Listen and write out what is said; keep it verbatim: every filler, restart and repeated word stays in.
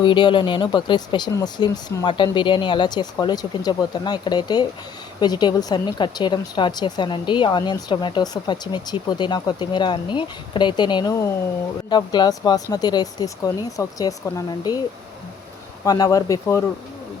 వీడియోలో నేను Bakrid special Muslims mutton biryani ఎలా చేసుకోవాలో చూపించబోతున్నా. ఇక్కడైతే వెజిటేబుల్స్ అన్నీ కట్ చేయడం స్టార్ట్ చేశానండి. ఆనియన్స్, టొమాటోస్, పచ్చిమిర్చి, పుదీనా, కొత్తిమీర అన్నీ. ఇక్కడైతే నేను and half glass basmati rice తీసుకొని సోక్ చేసుకున్నానండి one hour before.